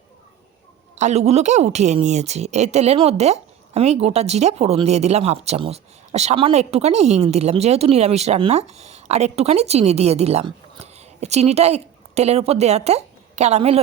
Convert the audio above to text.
আলুগুলোকে উঠিয়ে নিয়েছি। এই তেলের মধ্যে আমি গোটা জিরে ফোড়ন দিয়ে দিলাম হাফ চামচ, আর সামান্য একটুখানি হিং দিলাম, যেহেতু নিরামিষ রান্না, আর একটুখানি চিনি দিয়ে দিলাম। চিনিটা তেলের উপর দেওয়াতে ক্যারামেল।